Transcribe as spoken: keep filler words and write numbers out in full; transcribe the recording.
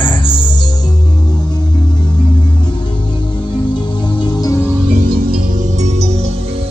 S.